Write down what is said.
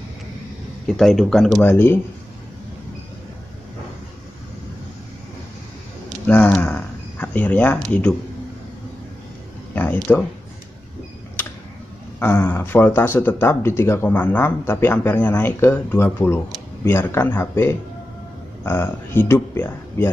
Kita hidupkan kembali. Nah, akhirnya hidup. Nah, itu voltase tetap di 3,6, tapi ampernya naik ke 20. Biarkan HP hidup ya, biar.